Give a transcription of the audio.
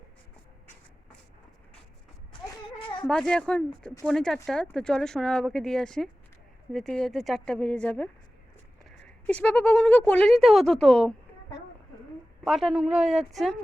বাজে এখন 3:45, তো চলো সোনা বাবাকে দিয়ে আসি, যেতে যেতে 4টা বেজে যাবে। ইস বাবা, বাবুকে কোলে নিতে হতো তো, পাটা নোংরা হয়ে যাচ্ছে।